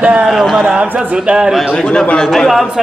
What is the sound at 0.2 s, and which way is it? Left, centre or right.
Speech, centre.